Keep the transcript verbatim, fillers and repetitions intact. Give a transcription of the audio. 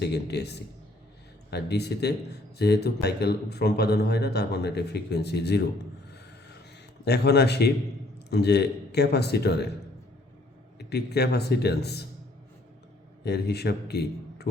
সেকেন্ডে এসি। আর ডিসিতে যেহেতু সাইকেল সম্পাদন হয় না, তার মানে এটা ফ্রিকোয়েন্সি জিরো। এখন আসি যে ক্যাপাসিটরের একটি ক্যাপাসিট্যান্স এর হিসাব কি?